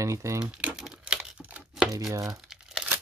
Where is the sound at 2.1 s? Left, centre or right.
Right.